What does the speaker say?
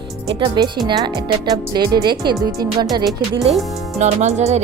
এটা বেশি না, এটা একটা প্লেটে রেখে 2-3 ঘন্টা রেখে দিলেই নর্মাল জায়গায়।